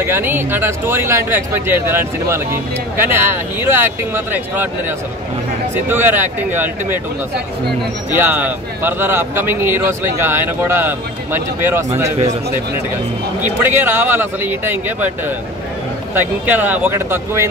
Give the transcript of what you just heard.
కానీ అంటే స్టోరీ లాంటివి ఎక్స్పెక్ట్ చేయదు ఇలాంటి సినిమాలకి. కానీ హీరో యాక్టింగ్ మాత్రం ఎక్స్ట్రాడినరీ అసలు. సిద్ధు గారి యాక్టింగ్ అల్టిమేట్ ఉంది అసలు. ఇక further upcoming heroes లో ఇంకా ఆయన కూడా మంచి పేరు వస్తుంది డెఫినెట్ గా. ఇప్పటికే రావాలి అసలు ఈ టైంకే, బట్ ఇంకా ఒకటి తక్కువైంది.